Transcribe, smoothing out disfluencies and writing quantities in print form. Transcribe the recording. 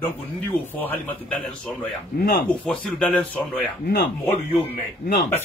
Donc n di o fɔ Halimatu Dalen sɔn dɔ yan. K'o fɔ Siru Dalen sɔn dɔ yan. Mɔgɔlu y'o mɛn. Parce.